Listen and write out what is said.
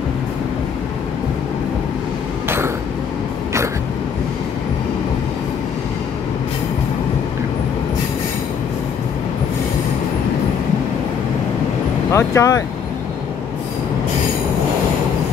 Ơ, trời.